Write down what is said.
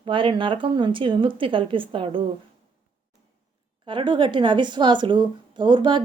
వారిని నరకం నుంచి విముక్తి కల్పిస్తాడు. కరడుగట్టిన అవిశ్వాసులు.